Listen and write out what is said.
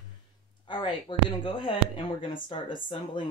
All right, we're gonna go ahead and we're gonna start assembling